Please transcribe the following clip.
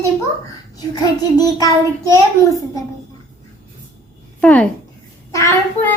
দেবো, শুকাইতে দিয়ে কালকে মুছে দেবে। তাই? তারপরে।